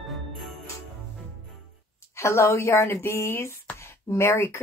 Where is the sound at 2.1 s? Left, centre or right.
Left.